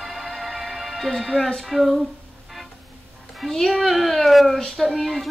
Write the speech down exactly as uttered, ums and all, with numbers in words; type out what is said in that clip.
Does grass grow? Yes, that means